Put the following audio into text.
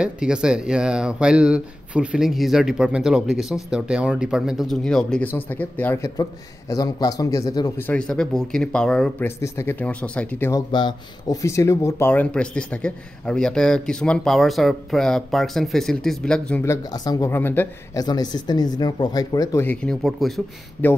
ঠিক আছে, while fulfilling his or departmental obligations. তেওঁৰ ডিপাৰ্টমেণ্টেল যোনখিনি অব্লিগেশ্যনছ থাকে, তাৰ ক্ষেত্ৰত এজন class 1 gazetted officer হিচাপে বহুতখিনি পাৱাৰ আৰু প্ৰেষ্টিজ থাকে। তেওঁৰ ছ'চাইটিতে হওক বা অফিচিয়েলিও বহুত পাৱাৰ এণ্ড প্ৰেষ্টিজ থাকে। আৰু ইয়াতে কিছুমান পাৱাৰ্ছ আৰু পাৰ্কছ এণ্ড ফেচিলিটিছবিলাক যোনবিলাক আছাম গভৰ্ণমেণ্টে এজন এছিষ্টেণ্ট ইঞ্জিনিয়াৰক প্ৰভাইড কৰে, তো সেইখিনিৰ ওপৰত কৈছোঁ। The.